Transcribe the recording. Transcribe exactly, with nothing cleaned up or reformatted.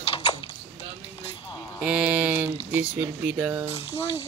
And this will be the